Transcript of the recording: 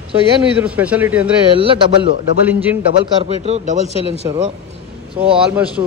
So ಏನು ಇದ್ರ speciality ಅಂದರೆ ಎಲ್ಲ double engine, double carburettor, double silencer. So almost.